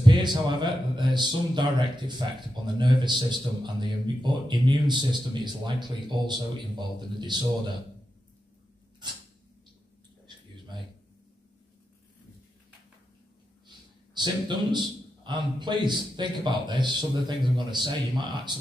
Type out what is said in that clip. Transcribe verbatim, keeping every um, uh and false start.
Appears, however, that there is some direct effect upon the nervous system, and the immune system is likely also involved in the disorder. Excuse me. Symptoms, and please think about this, some of the things I'm gonna say you might actually